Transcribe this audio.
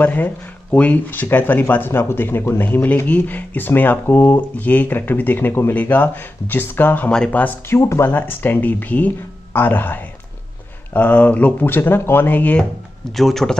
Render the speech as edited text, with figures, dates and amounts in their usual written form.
है, कोई शिकायत वाली बात इसमें आपको देखने को नहीं मिलेगी। इसमें आपको ये करेक्टर भी देखने को मिलेगा जिसका हमारे पास क्यूट वाला स्टैंडी भी आ रहा है। लोग पूछ रहे थे ना कौन है ये जो छोटा सा।